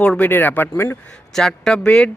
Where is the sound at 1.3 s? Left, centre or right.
Centre.